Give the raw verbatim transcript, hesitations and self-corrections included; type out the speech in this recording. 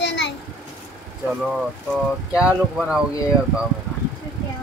नहीं। चलो तो क्या लुक बनाओगे ये बताओ मेरा।